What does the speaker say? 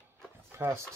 Past